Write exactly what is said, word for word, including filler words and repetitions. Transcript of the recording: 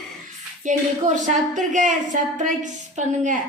எங்களுக்கு ஒரு சப்ஸ்கிரை சர்ப்ரைஸ் பண்ணுங்கள்.